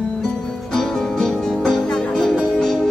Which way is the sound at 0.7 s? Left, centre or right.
Centre.